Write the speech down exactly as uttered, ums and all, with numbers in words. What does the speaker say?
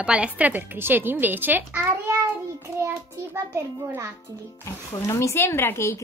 La palestra per criceti invece. Area ricreativa per volatili. Ecco, non mi sembra che i